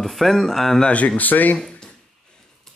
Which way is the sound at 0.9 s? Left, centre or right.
Left.